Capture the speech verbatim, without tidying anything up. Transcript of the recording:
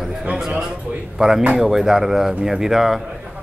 Diferencias. Para mí, yo voy a dar uh, mi vida.